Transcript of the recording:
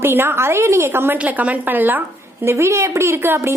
அப்படின்னா அதையும் நீங்க கமெண்ட்ல கமெண்ட் பண்ணலாம். இந்த வீடியோ எப்படி இருக்கு அப்படின்னு.